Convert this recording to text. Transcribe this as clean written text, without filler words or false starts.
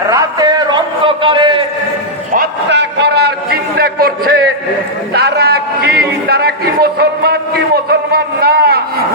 রাতের অন্ধকারে হত্যা করার চিন্তা করছে, তারা কি মুসলমান কি মুসলমান না?